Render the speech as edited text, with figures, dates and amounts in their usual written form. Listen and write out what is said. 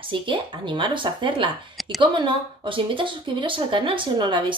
Así que animaros a hacerla. Y como no, os invito a suscribiros al canal si aún no lo habéis.